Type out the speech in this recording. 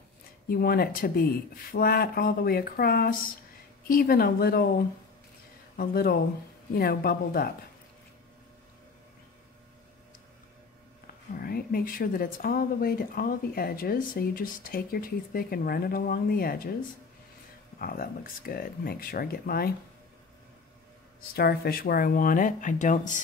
You want it to be flat all the way across, even a little, you know, bubbled up. All right, make sure that it's all the way to all the edges. So you just take your toothpick and run it along the edges. Wow, that looks good. Make sure I get my starfish where I want it. I don't